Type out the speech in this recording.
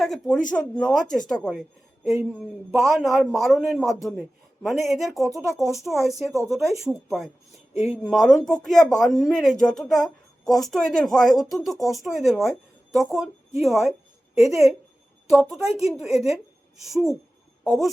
পরিশোধ নেওয়ার চেষ্টা করে এই বান আর মারণের মাধ্যমে। মানে এদের কতটা কষ্ট হয় সে ততটাই সুখ পায়। এই মারণ প্রক্রিয়া বান মেরে যতটা কষ্ট এদের হয়, অত্যন্ত কষ্ট এদের হয়, তখন কি হয় এদের ততটাই কিন্তু এদের সুখ। অবশ্যই।